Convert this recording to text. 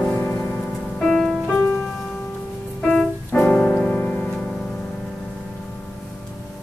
(no speech)